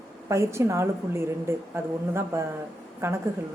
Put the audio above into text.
பயிற்சி 4.2, அது ஒன்று தான் கணக்குகள்.